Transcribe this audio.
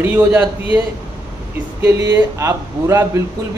हो जाती है। इसके लिए आप बुरा बिल्कुल भी।